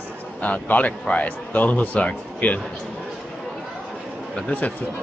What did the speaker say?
Garlic fries. Those are good. But this is